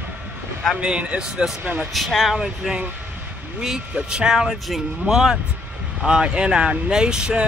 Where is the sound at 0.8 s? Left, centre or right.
Right.